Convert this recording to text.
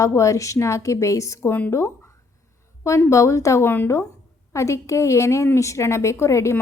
ಹಾಗೂ ಅರಿಶಿನ ಹಾಕಿ ಬೇಯಿಸ್ಕೊಂಡು ಒಂದು ಬೌಲ್ ತಗೊಂಡು ಅದಕ್ಕೆ ಏನೇನು ಮಿಶ್ರಣ ಬೇಕು ರೆಡಿ.